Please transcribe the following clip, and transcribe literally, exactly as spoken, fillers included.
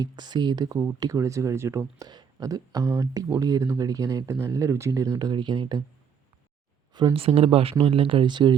Mix ചെയ്ത് കൂട്ടി കുഴച്ച് കഴിച്ചു കേട്ടോ. അത് അടിപൊളിയായിരുന്നു കഴിക്കാനായിട്ട്, നല്ല രുചിയുണ്ടായിരുന്നു കേട്ടോ കഴിക്കാനായിട്ട്. ഫ്രണ്ട്സ്, അങ്ങനെ ഭക്ഷണമെല്ലാം കഴിച്ച് കഴിഞ്ഞു.